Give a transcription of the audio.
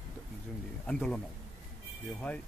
जोंनि आन्दलनाव बेवहाय।